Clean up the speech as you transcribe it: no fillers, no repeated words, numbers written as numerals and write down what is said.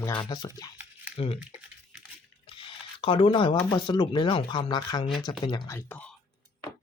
งานถ้าส่วนใหญ่ ขอดูหน่อยว่าบทสรุปในเรื่องของความรักครั้งนี้จะเป็นอย่างไรต่อ